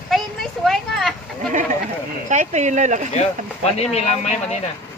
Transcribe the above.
ตีนไม่สวยก็ ใช้ตีนเลยเหรอคะ เดี๋ยววันนี้มีรำไหมวันนี้นะ